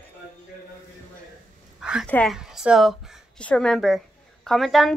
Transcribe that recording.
Okay, so just remember, comment down.